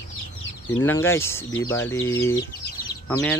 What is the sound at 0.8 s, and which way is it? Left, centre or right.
Speech, centre.